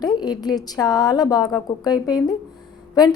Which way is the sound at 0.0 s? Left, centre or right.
Centre.